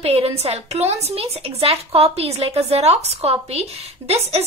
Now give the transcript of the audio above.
Parent cell. Clones means exact copies, like a Xerox copy. This is